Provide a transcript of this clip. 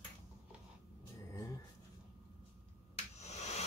Then.